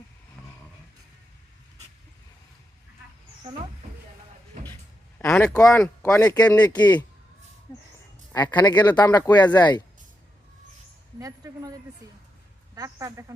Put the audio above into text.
চলো। এখন কন কনে কেমনে কি, একখানে গেলে তো আমরা কইয়া যাই। নেত্রকোনা যেতেছি ডাক্তার দেখানো।